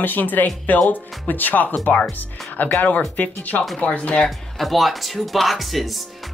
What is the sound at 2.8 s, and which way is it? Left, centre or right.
Speech, left.